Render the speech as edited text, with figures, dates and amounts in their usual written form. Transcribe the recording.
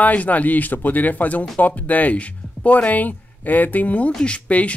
Mais na lista, eu poderia fazer um top 10. Porém, tem muitos peixes.